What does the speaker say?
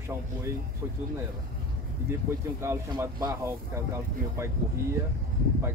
Puxar um boi, foi tudo nela. E depois tem um cavalo chamado Barroca, que era o cavalo que meu pai corria. O pai